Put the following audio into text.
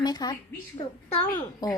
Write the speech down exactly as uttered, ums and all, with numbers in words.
ไหมครับ ถูกต้อง โอ้